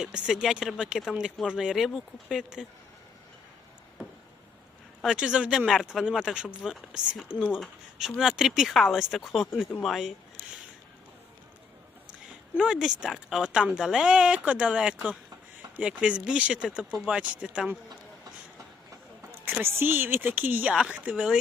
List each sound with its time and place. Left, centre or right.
0.0 s speech: centre
5.0 s speech: centre
12.5 s speech: centre
19.6 s speech: right